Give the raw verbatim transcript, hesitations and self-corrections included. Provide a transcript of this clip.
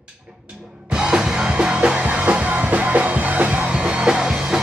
(no speech)